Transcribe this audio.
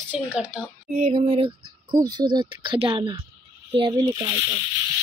करता हूँ। ये मेरा खूबसूरत खजाना, ये अभी निकालता हूँ।